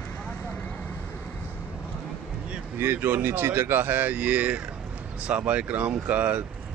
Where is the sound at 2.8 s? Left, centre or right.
Right.